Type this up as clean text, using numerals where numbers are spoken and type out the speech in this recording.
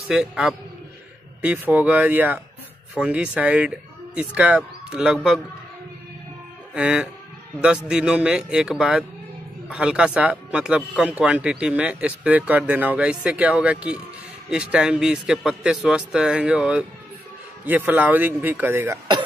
से आप T fogger या फंगीसाइड इसका लगभग 10 दिनों में एक बार हल्का सा मतलब कम क्वांटिटी में स्प्रे कर देना होगा। इससे क्या होगा कि इस टाइम भी इसके पत्ते स्वस्थ रहेंगे और ये फ्लावरिंग भी करेगा।